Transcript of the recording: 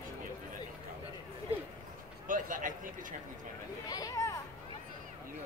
Should be able to do that, no problem. But like, I think the trampoline's my method. You know.